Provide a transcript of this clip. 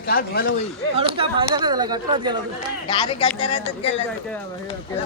काय फायदा नाही झाला, गटरात गेला. डायरेक्ट गटारातच गेला.